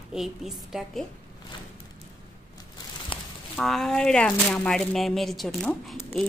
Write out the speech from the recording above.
এই পিসটাকে। আর আমি আমার ম্যামের জন্য এই